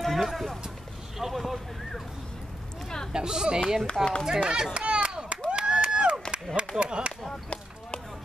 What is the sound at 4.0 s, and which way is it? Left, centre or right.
Speech, centre.